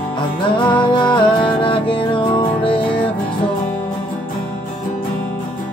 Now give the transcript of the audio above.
I'm not knocking on heaven's door.